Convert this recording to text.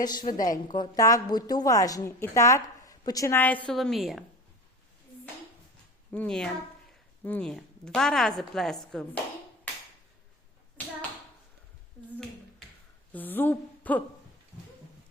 Швиденько. Так, будьте уважні. І так, починає Соломія. Ні. Ні. Два рази плескаємо. Зуб. Зуб.